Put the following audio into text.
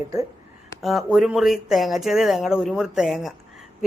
ഒരു മുറി തേങ്ങ, ചെറിയ തേങ്ങയുടെ ഒരു മുറി തേങ്ങ.